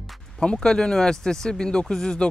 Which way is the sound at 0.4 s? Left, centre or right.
Centre.